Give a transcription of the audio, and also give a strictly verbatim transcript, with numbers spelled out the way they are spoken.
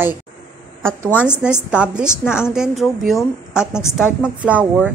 At once na-establish na ang Dendrobium at nag-start mag-flower,